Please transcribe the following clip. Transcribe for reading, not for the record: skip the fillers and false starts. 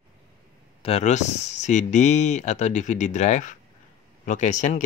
Terus CD atau DVD drive, location.